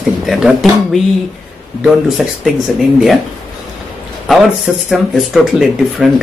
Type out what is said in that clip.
That I think we don't do such things in India. Our system is totally different.